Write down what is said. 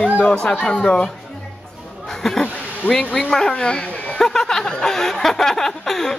도 사탕도 윙 윙만 하면.